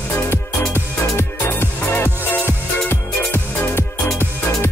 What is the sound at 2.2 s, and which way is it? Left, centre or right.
Music, left.